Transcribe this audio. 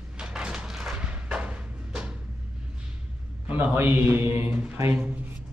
咁啊可以批。